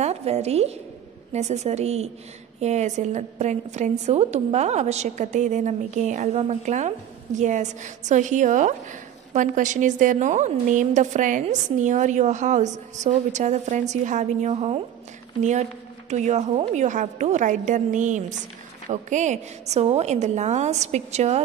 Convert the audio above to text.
Are very necessary. Yes, ಎಲ್ಲ friends ತುಂಬ ಅವಶ್ಯಕತೆ ಇದೆ ನಮಗೆ, ಅಲ್ವಾ ಮಕ್ಕಳ? Yes. So here one question is there, no? Name the friends near your house. So which are the friends you have in your home? Near to your home, you have to write their names. Okay, so in the last picture.